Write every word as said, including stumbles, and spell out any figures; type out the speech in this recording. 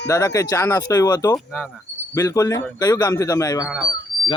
દાદા, કઈ ચા નાસ્તો એવો હતો? ના ના. બિલકુલ નહીં. કયું ગામથી તમે આવ્યા?